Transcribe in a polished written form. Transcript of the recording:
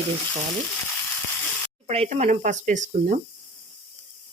చేసుకోవాలి. ఇప్పుడైతే మనం పసుపు వేసుకుందాం.